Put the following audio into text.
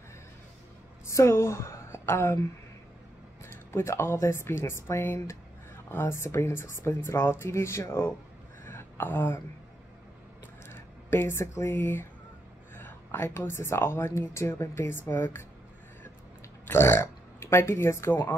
So, with all this being explained, Sabrina Explains It All TV show, basically, I post this all on YouTube and Facebook. My videos go